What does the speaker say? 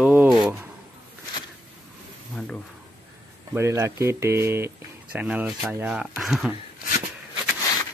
Tuh. Waduh. Kembali lagi di channel saya.